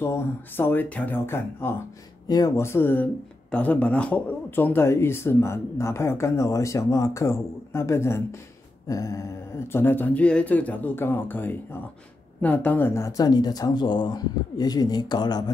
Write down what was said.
说稍微调调看啊，因为我是打算把它后装在浴室嘛，哪怕有干扰，我要想办法克服。那变成转来转去，哎，这个角度刚好可以啊。那当然了，在你的场所，也许你搞了。